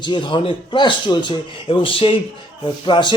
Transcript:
যে ধরনের ক্রাশ চলছে এবং সেই ক্রাশের।